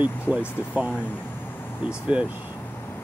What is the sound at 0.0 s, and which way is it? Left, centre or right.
Speech, right.